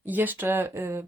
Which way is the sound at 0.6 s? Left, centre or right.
Right.